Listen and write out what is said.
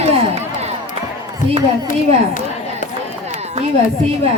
Shiva Shiva Shiva Shiva.